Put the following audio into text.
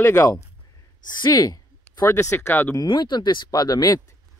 Legal. Se for dessecado muito antecipadamente,